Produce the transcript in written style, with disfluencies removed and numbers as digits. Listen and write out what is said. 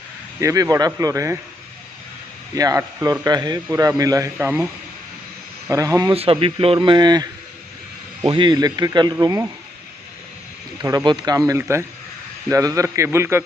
ये भी बड़ा फ्लोर है, ये 8 फ्लोर का है, पूरा मिला है काम। और हम सभी फ्लोर में वही इलेक्ट्रिकल रूम थोड़ा बहुत काम मिलता है, ज़्यादातर केबल का।